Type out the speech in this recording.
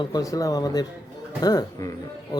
করেছিলাম আমাদের, হ্যাঁ।